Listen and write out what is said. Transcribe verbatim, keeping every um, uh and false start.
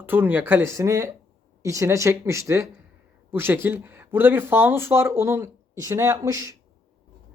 Turnya Kalesi'ni içine çekmişti. Bu şekil. Burada bir fanus var. Onun içine yapmış.